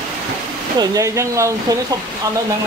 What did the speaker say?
ធ្វើញ៉ៃអញ្ចឹងឡើងឃើញឈប់អត់នៅហ្នឹង។